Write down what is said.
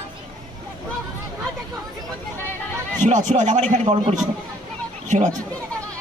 সুরজ, সুরজ আবার এখানে গরম করিস না সুরজ।